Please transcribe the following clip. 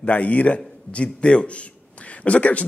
da ira de Deus. Mas eu quero te